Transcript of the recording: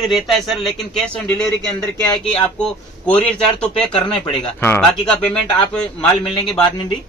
रहता है सर, लेकिन cash on delivery के अंदर क्या है कि आपको कोरियर चार्ज तो पे करना ही पड़ेगा। हाँ। बाकी का पेमेंट आप माल मिलने के बाद में भी।